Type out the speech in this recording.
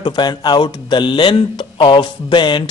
To find out the length of band.